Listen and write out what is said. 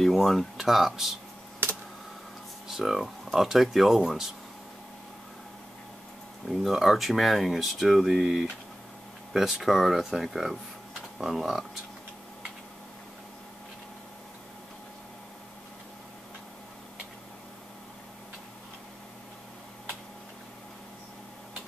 One Topps. So I'll take the old ones. Even though Archie Manning is still the best card I think I've unlocked.